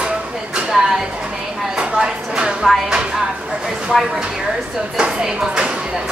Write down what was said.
Little kids that Renee has brought into her life is why we're here. So this enables us to do that.